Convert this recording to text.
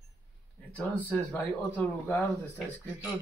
Entonces, hay otro lugar donde está escrito.